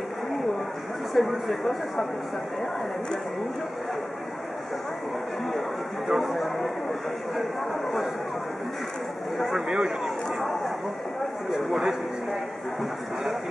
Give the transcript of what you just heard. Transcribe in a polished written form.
Si ça lui plaît pas, ça sera pour sa mère, elle aime bien le rouge. C'est le meilleur, je dis.